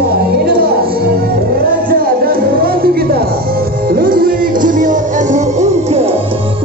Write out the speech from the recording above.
Inilah Raja dan Ratu kita, Ludwig Junior Andrew Ungke.